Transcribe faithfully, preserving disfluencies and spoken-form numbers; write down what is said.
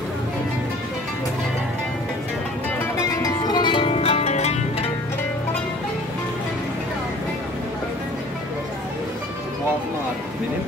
Boğazım ağrıdı benim.